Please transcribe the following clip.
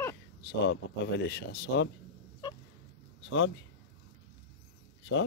Sobe, papai vai deixar. Sobe. Sobe. Sobe.